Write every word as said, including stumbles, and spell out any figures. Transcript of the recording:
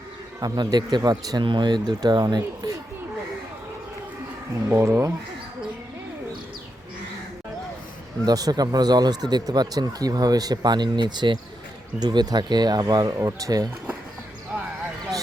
আপনারা দেখতে পাচ্ছেন ময়ূর দুটা অনেক বড়। দর্শক, আপনারা জলহস্তী দেখতে পাচ্ছেন কিভাবে সে পানির নিচে ডুবে থাকে আবার ওঠে।